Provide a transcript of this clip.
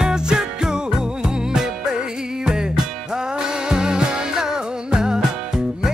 You go me, baby. Oh, no, no.